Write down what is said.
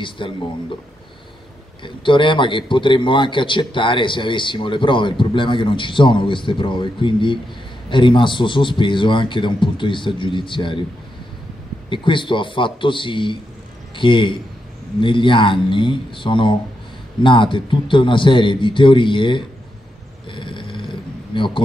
Esiste al mondo. È un teorema che potremmo anche accettare se avessimo le prove, il problema è che non ci sono queste prove, quindi è rimasto sospeso anche da un punto di vista giudiziario. E questo ha fatto sì che negli anni sono nate tutta una serie di teorie, ne ho